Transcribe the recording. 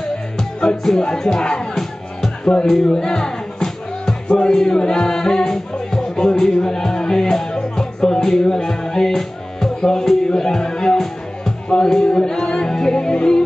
Until I die. For you and I, for you and I, for you and I, for you and I, for you and I, for you and I.